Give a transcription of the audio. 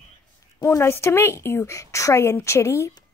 Well, nice to meet you, Trey and Chitty.